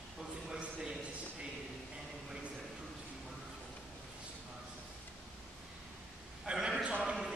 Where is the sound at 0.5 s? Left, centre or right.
Centre.